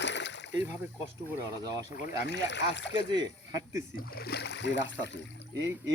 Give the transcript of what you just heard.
এইভাবে কষ্ট করে ওরা যাওয়া আসা করে। আমি আজকে যে হাঁটতেছি এই রাস্তাতে, এই।